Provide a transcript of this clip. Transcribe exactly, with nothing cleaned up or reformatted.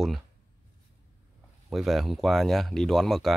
Mới về hôm qua nhá, đi đón một cái.